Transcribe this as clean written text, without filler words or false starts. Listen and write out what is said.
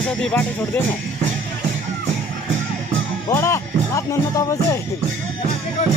साथी बाटो छोड्दैन। बडा नाच्नुहुन्न तपाईँ चाहिँ।